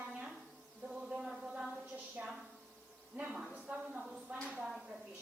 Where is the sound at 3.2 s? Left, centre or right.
Centre.